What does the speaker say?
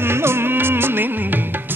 നിൻ.